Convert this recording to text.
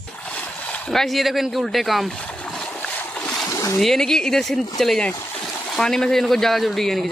Guys ये देखो इनके उल्टे काम, ये नहीं कि इधर से चले जाएं, पानी में से इनको ज़्यादा जरूरी है इनकी।